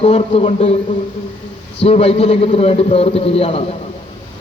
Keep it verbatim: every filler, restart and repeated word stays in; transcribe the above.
കോർത്തുകൊണ്ട് ശ്രീ വൈദ്യലിംഗത്തിന് വേണ്ടി പ്രവർത്തിക്കുകയാണ്.